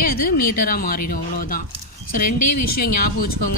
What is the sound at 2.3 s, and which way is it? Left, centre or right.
Speech, left.